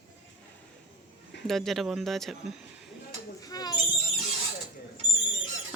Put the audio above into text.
দরজাটা বন্ধ আছে এখন।